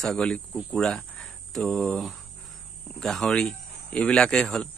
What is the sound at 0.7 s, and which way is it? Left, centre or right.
Speech, centre.